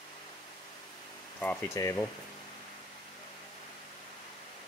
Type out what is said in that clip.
Coffee table.